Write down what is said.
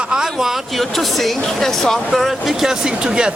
I want you to sing a song where we can sing together.